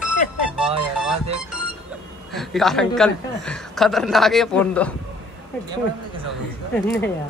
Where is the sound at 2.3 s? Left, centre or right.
Centre.